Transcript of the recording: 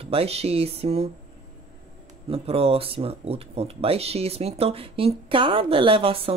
Baixíssimo. Na próxima, outro ponto baixíssimo. Então, em cada elevação